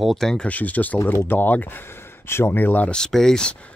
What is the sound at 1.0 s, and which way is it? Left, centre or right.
Speech, left.